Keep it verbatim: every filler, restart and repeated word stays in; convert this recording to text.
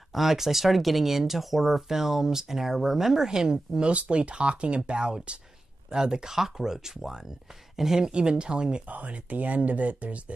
because uh, I started getting into horror films, and I remember him mostly talking about uh, the cockroach one, and him even telling me, oh, and at the end of it, there's this.